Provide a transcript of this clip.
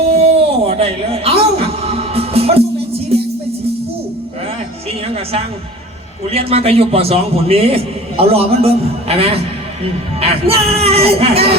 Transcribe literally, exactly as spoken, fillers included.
ได้เลย เอามันบ่เป็นสีแดงเป็นสีชมพู เอ้ยสีหยังกะสั่งกูเรียนมาแต่อยู่ปสองผลนี้ เอาหล่อมันเบิ่ง อ่ะนะอ่ะ ง่าย